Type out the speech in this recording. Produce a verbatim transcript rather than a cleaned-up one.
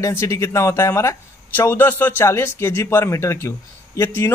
Density कितना होता है हमारा चौदह सौ चालीस केजी पर मीटर क्यूब। ये तीनों।